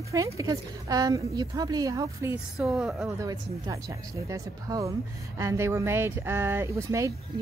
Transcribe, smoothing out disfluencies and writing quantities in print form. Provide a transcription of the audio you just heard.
Print, because you probably hopefully saw, although it's in Dutch actually, there's a poem, and they were made, it was made.